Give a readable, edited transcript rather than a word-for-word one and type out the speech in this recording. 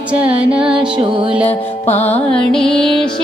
ಶೂಲ ಪಾಣಿ.